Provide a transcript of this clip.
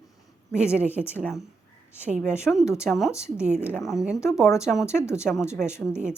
ভেজে রেখেছিলাম, সেই বেসন 2 চামচ দিয়ে দিলাম। আমি কিন্তু বড় চামচের 2 চামচ বেসন দিয়েছি।